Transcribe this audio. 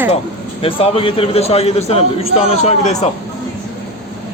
Tamam. Hesabı getir, bir de çay getirsene bize. 3 tane çay, bir de hesap.